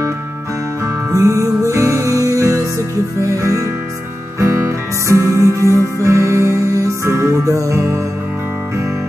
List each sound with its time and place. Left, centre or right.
1.1 s music: right